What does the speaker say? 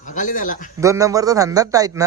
दोन नंबरचा धंदाच टाईट ना.